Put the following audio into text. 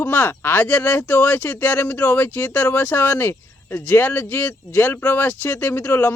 હાજર રહેતો હોય છે. ત્યારે મિત્રો, હવે ચેતર વસાવાની જેલ પ્રવાસ છે તે મિત્રો.